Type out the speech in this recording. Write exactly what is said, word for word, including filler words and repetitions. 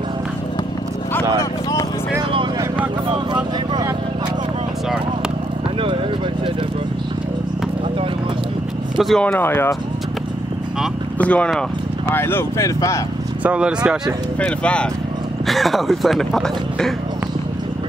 Sorry. I'm sorry. I know everybody said that, bro. I thought it was too. What's going on, y'all? Huh? What's going on? All right, look, we're playing the five. Some little discussion. We're playing the five. We playing the five.